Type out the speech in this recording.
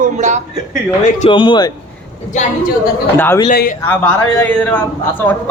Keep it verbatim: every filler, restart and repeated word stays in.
ह्यो एक चोमू आहे. दहावीला गे- आ, बारावीला गेले तर असं वाटतं.